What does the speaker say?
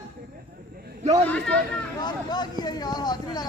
यार क्या किया यार, हाथ नहीं लगा।